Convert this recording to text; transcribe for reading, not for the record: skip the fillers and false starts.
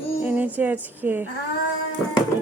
এনেছে আজকে।